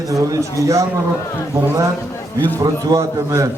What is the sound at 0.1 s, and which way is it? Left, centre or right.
Speech, right.